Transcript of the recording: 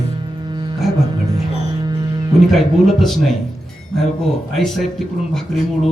काय भानगड आहे? कोणी काय बोलतच नाही. नाही बापू, आई साहेब तिकडून भाकरी मोडून.